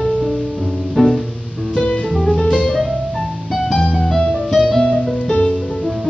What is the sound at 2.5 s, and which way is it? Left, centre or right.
Music, centre.